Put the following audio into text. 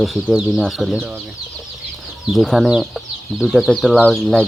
শীতের দিনে আসলে, যেখানে দুইটা চারটা লাইট।